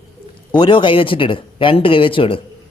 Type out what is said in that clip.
ഓരോ കൈ വെച്ചിട്ടിട്, രണ്ട് കൈ വെച്ചും ഇട്.